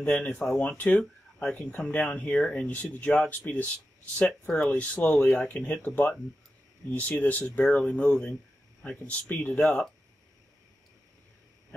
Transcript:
And then if I want to, I can come down here and you see the jog speed is set fairly slowly. I can hit the button and you see this is barely moving. I can speed it up.